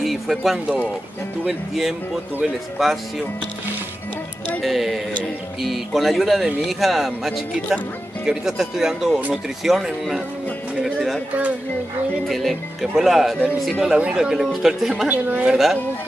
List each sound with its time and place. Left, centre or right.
0.0 s music: centre
1.5 s speech: centre
4.6 s speech: centre
10.8 s a sound: centre
12.3 s speech: centre
13.9 s speech: centre
15.0 s a woman's voice: right
15.5 s speech: centre